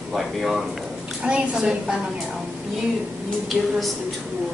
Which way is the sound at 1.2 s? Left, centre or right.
Centre.